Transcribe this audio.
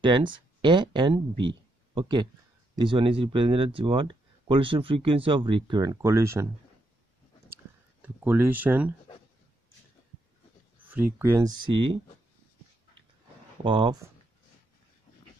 Tends A and B. Okay, this one is represented what? Collision frequency of recurrent collision. The collision frequency of